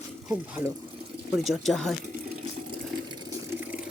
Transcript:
খুব ভালো পরিচর্যা হয়।